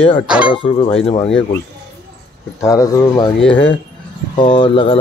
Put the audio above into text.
1800 रुपये भाई ने मांगे, कुल 1800 रुपये मांगे हैं और लगा।